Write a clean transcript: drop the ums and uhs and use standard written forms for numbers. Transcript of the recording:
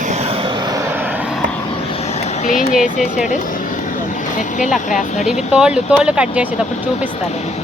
Clean చేసేసాడు, ఎత్తుకెళ్ళి అక్కడ వేస్తున్నాడు. ఇవి తోళ్ళు కట్ చేసేటప్పుడు చూపిస్తాను.